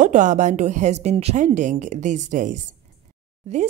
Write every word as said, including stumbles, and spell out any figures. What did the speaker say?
Zodwa Wabantu has been trending these days. This